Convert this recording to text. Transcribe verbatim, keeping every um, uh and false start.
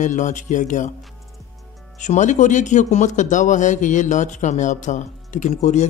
Launch किया गया। शुमाली Korea की हुकूमत का दावा है कि ये लॉन्च कामयाब था, लेकिन कोरिया।